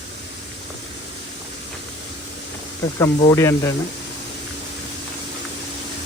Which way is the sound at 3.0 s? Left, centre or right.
Centre.